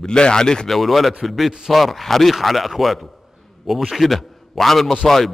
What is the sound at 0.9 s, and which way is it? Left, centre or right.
A man's voice, centre.